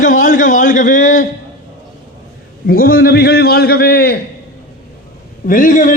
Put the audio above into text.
வாழ்க வாழ்கவே, முகமது நபிகள் வாழ்கவே, வெல்க.